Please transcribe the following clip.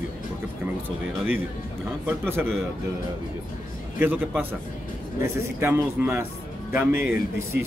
¿Por qué? Porque me gusta odiar a Didio. Ajá, por el placer de odiar a Didio. ¿Qué es lo que pasa? Necesitamos más. Dame el disease.